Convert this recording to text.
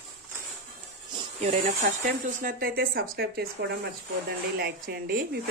ఎవరైనా first time చూసినట్టయితే subscribe చేసుకోవడం మర్చిపోద్దండి, లైక్ చేయండి. మీ